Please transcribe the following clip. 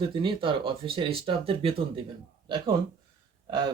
তিনি তার অফিসের স্টাফদের বেতন দিবেন। এখন।